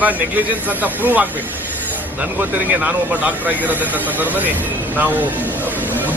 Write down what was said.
Negligence ಅಂತ prove ಆಗಬೇಕು. ನನ್ಗೆ ಗೊತ್ತಿರಂಗೆ ನಾನು ಒಬ್ಬ ಡಾಕ್ಟರ್ ಆಗಿರೋದ್ರಿಂದ ಸಂದರ್ಭದಲ್ಲಿ ನಾವು.